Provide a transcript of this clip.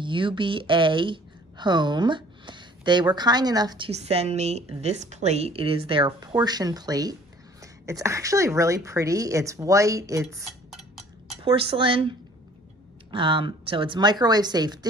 UBAHome. They were kind enough to send me this plate. It is their portion plate. It's actually really pretty. It's white, it's porcelain. So it's microwave safe.